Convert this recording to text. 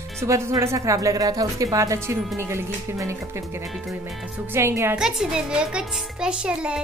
सुबह तो थोड़ा सा खराब लग रहा था, उसके बाद अच्छी धूप निकल गई, फिर मैंने कपड़े वगैरह भी धोए, मैं कहा सूख जाएंगे आज। कुछ दिन में कुछ स्पेशल है।